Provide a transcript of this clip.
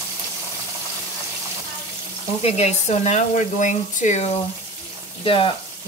Okay guys, so now we're going to the